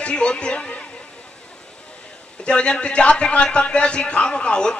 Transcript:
होते हैं। जब जंत जाते का तब वैसी खामखा होते।